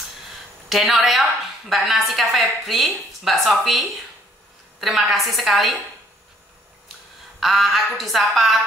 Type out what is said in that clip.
Deno Reo, Mbak Nasika Febri, Mbak Sofi, terima kasih sekali. Aku disapa.